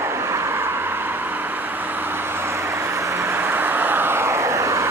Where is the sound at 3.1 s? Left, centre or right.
Right.